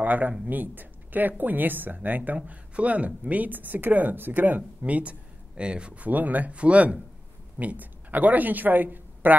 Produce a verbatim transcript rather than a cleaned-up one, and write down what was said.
Palavra meet, que é conheça, né? Então, fulano, meet cicrano, cicrano, meet é, fulano, né? Fulano, meet. Agora a gente vai para